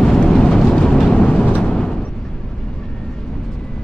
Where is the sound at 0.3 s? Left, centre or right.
Centre.